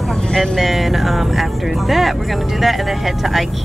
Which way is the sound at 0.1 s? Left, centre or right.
Centre.